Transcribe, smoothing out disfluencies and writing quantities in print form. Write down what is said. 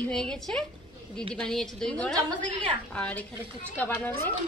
হয়ে গেছে, দিদি বানিয়েছে দই বড়া, আর এখানে ফুচকা বানাবে।